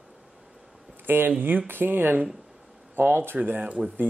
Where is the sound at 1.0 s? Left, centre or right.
Right.